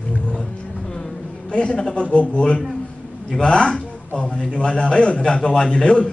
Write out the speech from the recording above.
Yun. Kaya sila nakapag-golf. Di ba? O, maniniwala kayo, nagagawa nila yun.